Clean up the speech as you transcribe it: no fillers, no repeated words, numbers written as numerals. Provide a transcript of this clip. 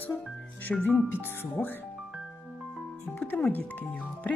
Щоб він підсох. І будемо, дітки, його.